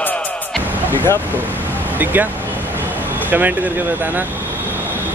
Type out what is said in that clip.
दिखा आपको? दिख गया? कमेंट करके बताना।